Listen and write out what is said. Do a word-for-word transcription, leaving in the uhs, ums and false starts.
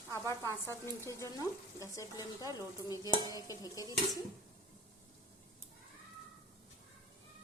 আবার পাঁচ সাত মিনিটের জন্য গ্যাসের ফ্লেমটা লো টু মিডিয়ামে রেখে ঢেকে দিচ্ছি।